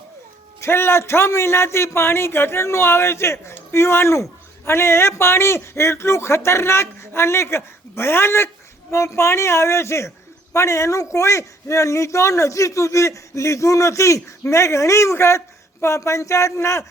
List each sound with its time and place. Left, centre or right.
0.6 s a man's voice: left